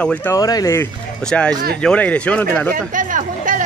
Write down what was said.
La vuelta ahora y le, o sea, llevo la dirección de la nota. La Junta.